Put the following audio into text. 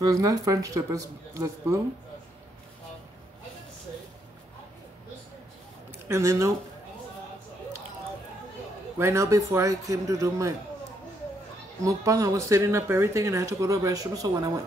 So it's not French tip, it's like blue. And then no, right now before I came to do my mukbang, I was setting up everything and I had to go to a restroom. So when I went